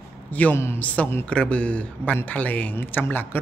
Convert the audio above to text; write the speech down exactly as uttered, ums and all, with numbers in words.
ยมทรงกระบือบรรทะเลงจำหลัก